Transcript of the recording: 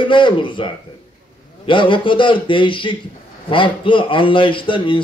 Öyle olur zaten. Ya o kadar değişik, farklı anlayıştan.